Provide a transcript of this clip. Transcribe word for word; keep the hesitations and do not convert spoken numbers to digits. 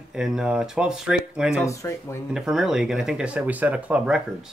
In uh, twelve straight win in, twelve straight win. in the Premier League, and I think they said we set a club record.